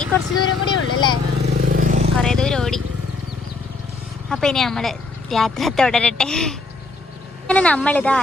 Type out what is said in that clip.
കുറച്ച് ദൂരം കൂടി ഉള്ളു അല്ലേ? കുറേ ദൂരം ഓടി. അപ്പോൾ ഇനി നമ്മൾ യാത്ര തുടരട്ടെ. അങ്ങനെ നമ്മളിതാ.